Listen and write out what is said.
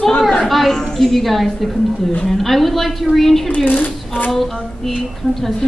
Before I give you guys the conclusion, I would like to reintroduce all of the contestants.